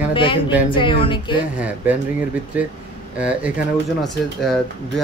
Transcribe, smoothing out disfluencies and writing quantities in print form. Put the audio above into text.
এখানে দেখেন ব্যান্ডিং এর ভিতরে, হ্যাঁ ব্যান্ডিং এর ভিতরে এখানে ওজন আছে 2।